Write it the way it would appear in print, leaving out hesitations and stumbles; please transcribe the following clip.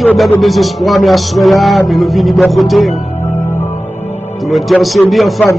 Yo dans le désespoir, men aswè a, men nou vini bò kote w pou nou entèsede an favè.